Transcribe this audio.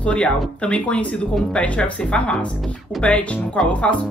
Tutorial, também conhecido como PET UFC Farmácia. O PET no qual eu faço